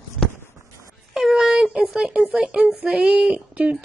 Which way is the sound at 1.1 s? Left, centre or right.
Centre.